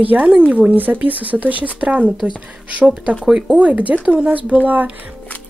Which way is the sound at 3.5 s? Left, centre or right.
Right.